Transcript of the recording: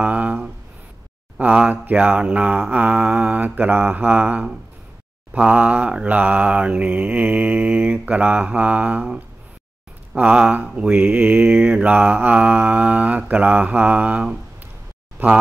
อาจานา กราหะ ภาลานิกราหะ อวิลากราหะ ภ